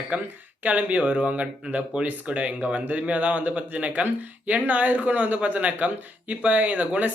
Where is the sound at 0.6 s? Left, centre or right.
Right.